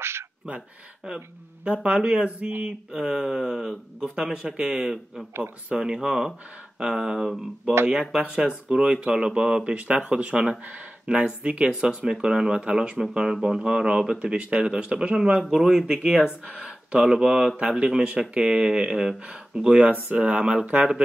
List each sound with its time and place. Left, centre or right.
0.5 s speech: centre